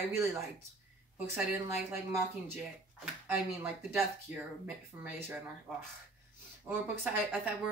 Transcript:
I really liked. Books I didn't like, like Mockingjay. I mean, like The Death Cure from Maze Runner. Ugh. Or books I thought were